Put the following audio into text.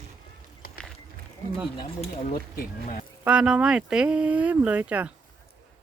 ดีนะมื้อนี้เอารถเก๋งมา ป่าหน่อไม้เต็มเลยจ้ะ